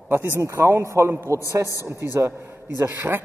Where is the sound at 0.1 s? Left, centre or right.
Right.